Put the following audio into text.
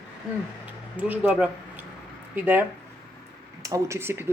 Дуже добре. Піде. А очі всі підуть.